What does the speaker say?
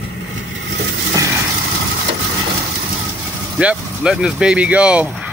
Yep, letting this baby go.